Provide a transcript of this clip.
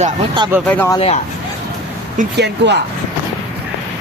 อะมึงตัดบทไปนอนเลยอ่ะ มึงเกลียนกูอ่ะ